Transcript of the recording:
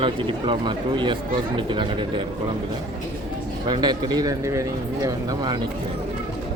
Diploma 2 years course முடிக்கிறாங்க ரெண்டு பேரும் கொழம்புல. ரெண்டு திடீர் ரெண்டு பேரும் இங்கே வந்தால் மால் நிற்கிறேன்.